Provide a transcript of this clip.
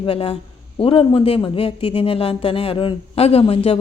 ಇಲ್ವಲ್ಲ, ಊರವ್ರ ಮುಂದೆ ಮದುವೆ ಆಗ್ತಿದ್ದೀನಲ್ಲ ಅಂತಾನೆ ಅರುಣ್. ಆಗ ಮಂಜ.